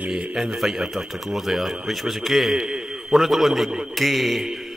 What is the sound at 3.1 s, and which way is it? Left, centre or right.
A man's voice, centre.